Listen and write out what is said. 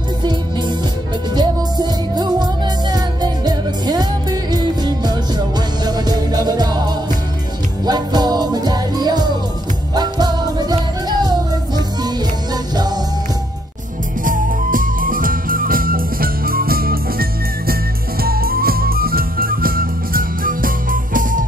This evening, but the devil take the woman and they never can be easy. Whack for my daddy-o, whack for my daddy-o, there's whiskey in the jar.